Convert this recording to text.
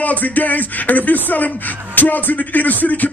Drugs and gangs, and if you're selling drugs in the inner city.